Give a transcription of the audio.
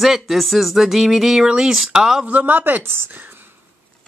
It. This is the DVD release of The Muppets.